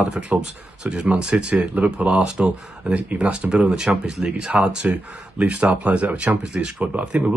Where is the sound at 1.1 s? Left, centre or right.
Centre.